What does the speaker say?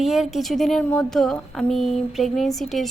বিয়ের কিছুদিনের মধ্যে আমি প্রেগনেন্সি টেস্ট।